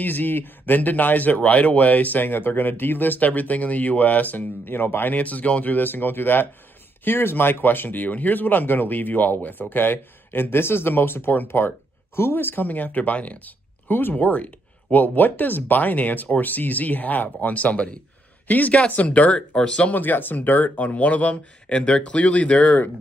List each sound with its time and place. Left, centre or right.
0.0 s speech: left
14.1 s speech: left
19.9 s speech: left